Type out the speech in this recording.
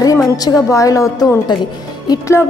మంచిగా బాయిల్ అవుతూ ఉంటుంది. ఇట్లా.